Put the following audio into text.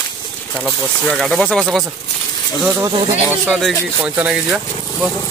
ଚାଲ ବସିବା ଗାଡ଼ିରେ, ବସ ବସ ବସ ବସ ଦେଇକି କଇଁଚ ନାଗି ଯିବା।